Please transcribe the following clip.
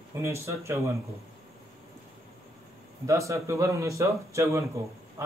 1954 को। 10 अक्टूबर 1954 को।